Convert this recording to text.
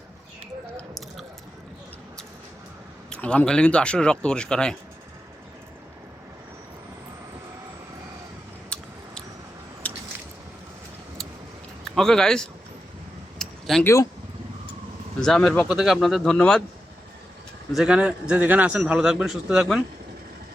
জাম খেলে কিন্তু আসলে রক্ত পরিষ্কার হয়। Okay guys, thank you. জামের পক্ষ থেকে আপনাদের ধন্যবাদ। যে যেখানে আছেন ভালো থাকবেন, সুস্থ থাকবেন।